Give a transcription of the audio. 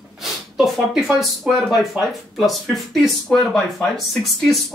तो 45 square by 5 plus 50 square by 5, 60।